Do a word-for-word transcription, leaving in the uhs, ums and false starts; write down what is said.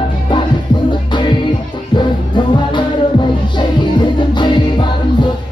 Pocket full of green. Girl, you know I love the way you shake it in them jeans. Bottoms up.